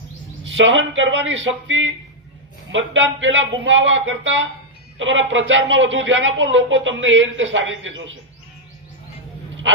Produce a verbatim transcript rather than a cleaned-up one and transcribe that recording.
સહન કરવાની શક્તિ મતદાન પહેલા ગુમાવવા કરતા તમારા પ્રચારમાં વધુ ધ્યાન આપો, લોકો તમને એ રીતે સારી રીતે જોશે.